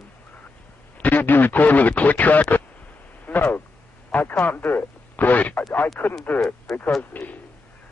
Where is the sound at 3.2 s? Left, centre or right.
Left.